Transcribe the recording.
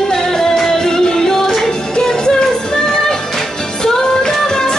られるように Get to smile そのまま。